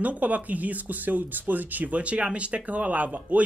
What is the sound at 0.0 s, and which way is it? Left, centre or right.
Speech, right.